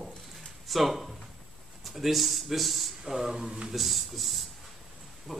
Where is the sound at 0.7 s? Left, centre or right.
Centre.